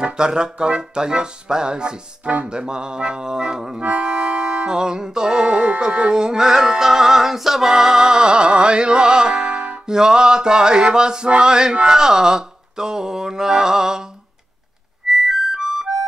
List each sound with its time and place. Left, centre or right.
0.0 s music: right
4.0 s accordion: right
4.6 s music: centre
6.1 s music: centre
9.8 s music: centre
15.2 s harmonica: centre